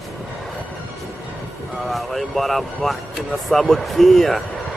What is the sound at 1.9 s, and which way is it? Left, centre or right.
Speech, centre.